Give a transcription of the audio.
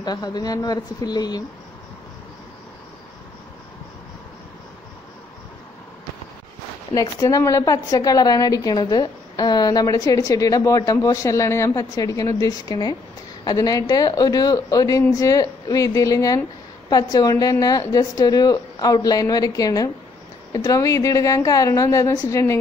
അത് ഞാൻ വരച്ച് ഫില്ല് ചെയ്യും. നെക്സ്റ്റ് നമ്മൾ പച്ച കളറാണ് അടിക്കണത്. നമ്മുടെ ചെടിച്ചട്ടിയുടെ ബോട്ടം പോർഷനിലാണ് ഞാൻ പച്ച അടിക്കാൻ ഉദ്ദേശിക്കണേ. അതിനായിട്ട് ഒരു ഇഞ്ച് വീതിയിൽ ഞാൻ പച്ച കൊണ്ട് തന്നെ ജസ്റ്റ് ഒരു ഔട്ട്ലൈൻ വരയ്ക്കുകയാണ്. ഇത്രയും വീതി എടുക്കാൻ കാരണം എന്താണെന്ന് വെച്ചിട്ടുണ്ടെങ്കിൽ